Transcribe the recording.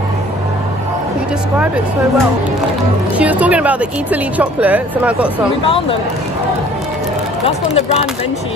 You describe it so well. She was talking about the Eataly chocolates and I got some. We found them. That's from the brand Venchi.